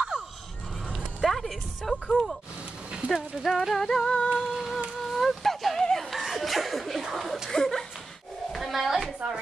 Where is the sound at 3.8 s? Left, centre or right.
Centre.